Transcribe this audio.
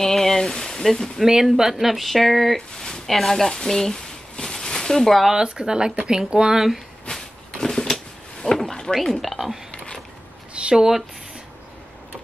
And this men button-up shirt. And I got me two bras because I like the pink one. Oh, my ring though. Shorts.